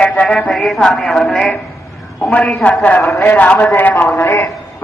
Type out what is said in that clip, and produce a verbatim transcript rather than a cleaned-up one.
ஜெகன் பெரியசாமி அவர்களே, உமரி சங்கர் அவர்களே, ராமஜெயம் அவர்களே.